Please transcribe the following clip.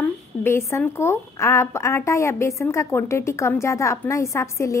बेसन को आप आटा या बेसन का क्वांटिटी कम ज़्यादा अपना हिसाब से ले।